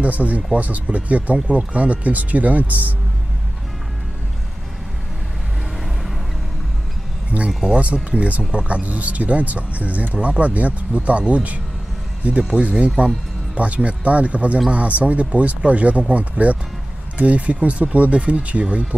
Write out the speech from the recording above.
Dessas encostas por aqui, estão colocando aqueles tirantes na encosta. Primeiro são colocados os tirantes, ó, eles entram lá para dentro do talude e depois vem com a parte metálica fazer a amarração e depois projetam concreto e aí fica uma estrutura definitiva.